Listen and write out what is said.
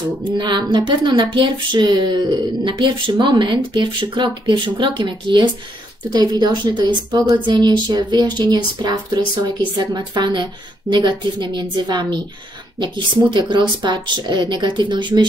Na pewno na pierwszy moment, pierwszy krok, pierwszym krokiem, jaki jest tutaj widoczny, to jest pogodzenie się, wyjaśnienie spraw, które są jakieś zagmatwane, negatywne między Wami. Jakiś smutek, rozpacz, negatywność myśli.